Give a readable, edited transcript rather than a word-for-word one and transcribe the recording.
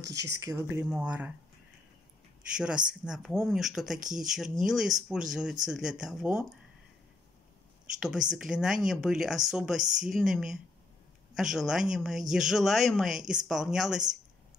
Магического гримуара. Еще раз напомню, что такие чернила используются для того, чтобы заклинания были особо сильными, а желаемое исполнялось.